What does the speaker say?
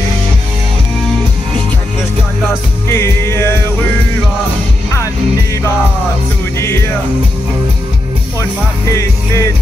Ich kann nicht anders, gehe rüber an die Bar zu dir und mach ich mit.